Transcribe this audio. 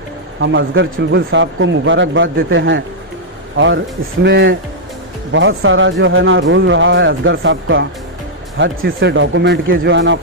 हम असगर चुलबुल साहब को मुबारकबाद देते हैं और इसमें बहुत सारा जो है ना रोल रहा है असगर साहब का। हर चीज़ से डॉक्यूमेंट के जो है ना।